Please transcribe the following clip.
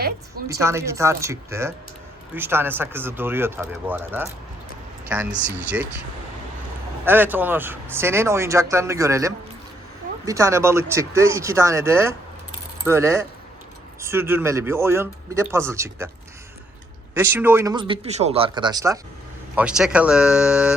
Evet, bunu Bir tane gitar çıktı. Üç tane sakızı duruyor tabii bu arada. Kendisi yiyecek. Evet Onur, senin oyuncaklarını görelim. Bir tane balık çıktı, iki tane de böyle sürdürmeli bir oyun, bir de puzzle çıktı. Ve şimdi oyunumuz bitmiş oldu arkadaşlar. Hoşçakalın.